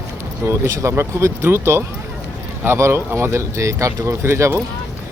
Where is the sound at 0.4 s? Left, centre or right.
Right.